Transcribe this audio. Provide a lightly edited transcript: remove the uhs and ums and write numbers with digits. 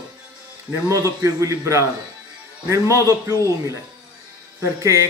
Nel modo più equilibrato, nel modo più umile, perché